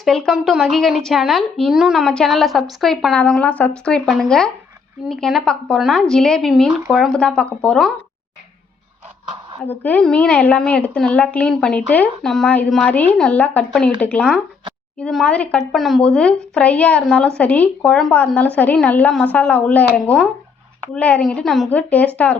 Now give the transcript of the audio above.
Welcome to Magikani channel. இன்னும் நம்ம சேனலை சப்ஸ்கிரைப் பண்ணாதவங்களாம் சப்ஸ்கிரைப் பண்ணுங்கள். இன்றைக்கி என்ன பார்க்க போகிறோன்னா ஜிலேபி மீன் குழம்பு தான் பார்க்க போகிறோம். அதுக்கு மீனை எல்லாமே எடுத்து நல்லா க்ளீன் பண்ணிவிட்டு நம்ம இது மாதிரி நல்லா கட் பண்ணி விட்டுக்கலாம். இது மாதிரி கட் பண்ணும்போது ஃப்ரையாக இருந்தாலும் சரி, குழம்பாக இருந்தாலும் சரி, நல்லா மசாலா உள்ளே இறங்கும். உள்ளே இறங்கிட்டு நமக்கு டேஸ்ட்டாக இருக்கும்.